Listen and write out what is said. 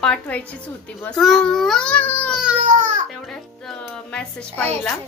पाठवायचीच होती बस. तेवढ्यात मेसेज पाहिला.